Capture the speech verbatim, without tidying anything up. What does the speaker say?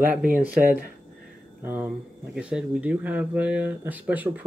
That being said, um, like I said, we do have a, a special